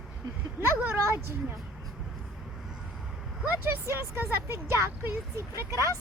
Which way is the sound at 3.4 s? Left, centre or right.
Right.